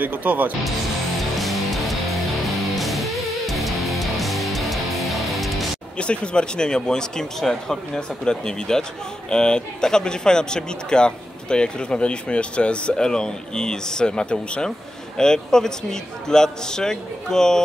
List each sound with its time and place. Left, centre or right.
0.0 s speech: right
1.4 s music: centre
5.9 s speech: centre